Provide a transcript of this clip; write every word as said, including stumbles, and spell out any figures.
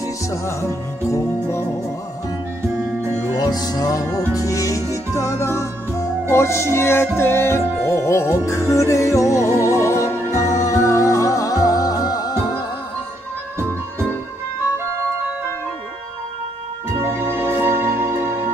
さんこんばんは。噂を聞いたら教えておくれよな。